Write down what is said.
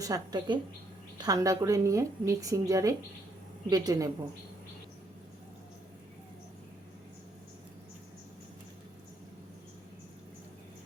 শাকটাকে ঠান্ডা করে নিয়ে মিক্সিং জারে বেটে নেব।